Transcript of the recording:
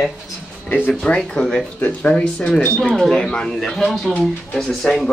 Lift is a breaker lift that's very similar to the Clearman lift. There's the same.